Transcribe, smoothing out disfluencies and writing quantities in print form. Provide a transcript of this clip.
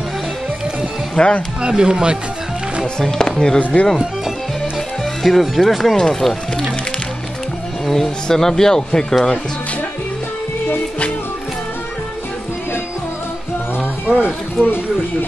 А? Аби го майката. Аз не разбирам. Ти разбираш ли му на това? Ми стана бял екрана. Ой, ти какво разбираш?